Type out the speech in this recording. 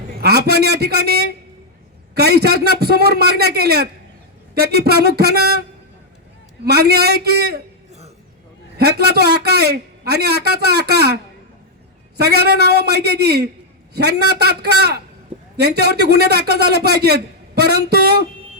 आपण या ठिकाणी काही शासनासमोर मागण्या केल्यात, त्यातली प्रामुख्यानं मागणी आहे की ह्यातला जो आका आहे आणि आकाचा आका, सगळ्यांना नावं माहिती आहे ती, ह्यांना तात्काळ यांच्यावरती गुन्हे दाखल झाले पाहिजेत. परंतु